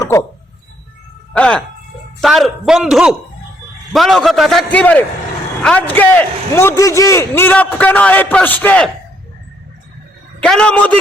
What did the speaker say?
হ্যাঁ, তার বন্ধু, ভালো কথা থাকতেই পারে। আজকে মোদিজি নীরব কেন এই প্রশ্নে? কেন মোদি?